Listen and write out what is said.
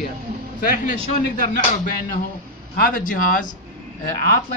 فاحنا شلون نقدر نعرف بانه هذا الجهاز عاطلة؟